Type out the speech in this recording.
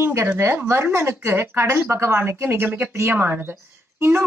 வருணனுக்கு, கடல் பகவானுக்கு மிக மிக பிரியமானது. இன்னும்.